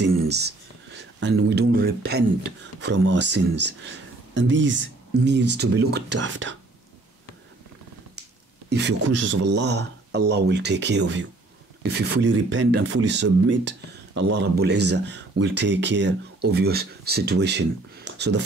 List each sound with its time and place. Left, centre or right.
0.0 s speech: right
8.6 s a sound: right
9.0 s speech: right